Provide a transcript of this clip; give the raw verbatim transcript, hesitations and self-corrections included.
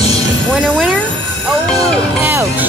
Winner, winner. Oh, oh.